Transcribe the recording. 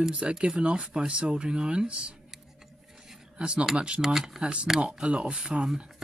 That are given off by soldering irons. That's not much nice. That's not a lot of fun.